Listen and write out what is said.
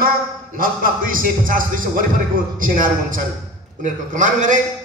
लगभग 250-200 वरिपरिको सेनाहरू हुन्छन्। उनीहरूको कमान गरे।